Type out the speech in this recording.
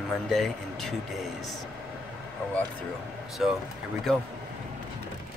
Monday in 2 days, our walkthrough. So here we go.